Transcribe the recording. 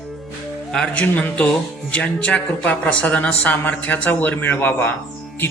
अर्जुन म्हणतो, ज्यांच्या कृपा प्रसादानं सामर्थ्याचा वर मिळवावा. ती.